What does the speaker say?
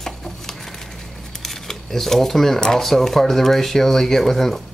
Is Ultimate also a part of the ratio that you get with an